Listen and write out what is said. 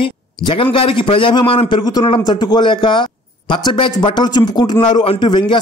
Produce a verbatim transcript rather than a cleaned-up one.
జగన్ గారికి ప్రజాభిమానం పెరుగుతుండడం తట్టుకోలేక పచ్చ బ్యాచ్ బట్టలు చింపుకుంటున్నారు అంటూ వ్యంగ్య.